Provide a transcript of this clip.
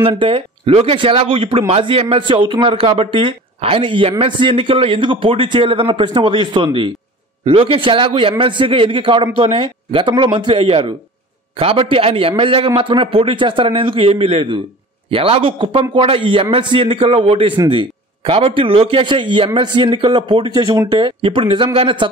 అంటే లోకేష్ ఎలాగూ ఇప్పుడు మాజీ ఎమ్మెల్సీ అవుతున్నారు కాబట్టి ఆయన ఈ ఎమ్మెల్సీ ఎన్నికల్లో ఎందుకు పోటీ చేయలేదన్న ప్రశ్న ఉదయిస్తోంది. లోకేష్ ఎలాగూ ఎమ్మెల్సీగా ఎన్నిక కావడంతోనే గతంలో మంత్రి అయ్యారు కాబట్టి ఆయన ఎమ్మెల్యేగా మాత్రమే పోటీ చేస్తారనేందుకు ఏమీ లేదు. ఎలాగూ కుప్పం కూడా ఈ ఎమ్మెల్సీ ఎన్నికల్లో ఓటేసింది కాబట్టి లోకేష్ ఈ ఎమ్మెల్సీ ఎన్నికల్లో పోటీ చేసి ఉంటే ఇప్పుడు నిజంగానే.